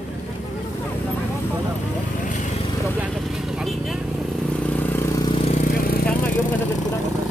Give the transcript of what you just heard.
Sama ieu mah.